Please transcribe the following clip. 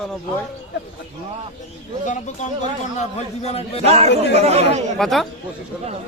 কত?